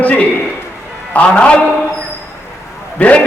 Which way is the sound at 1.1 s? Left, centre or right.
Left.